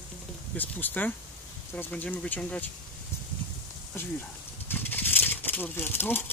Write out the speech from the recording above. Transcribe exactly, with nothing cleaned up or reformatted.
Jest puste. Teraz będziemy wyciągać żwir z odwiertu.